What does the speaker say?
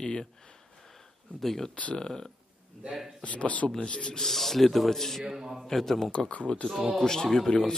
И дает способность следовать этому, как вот этому Кушти Випре.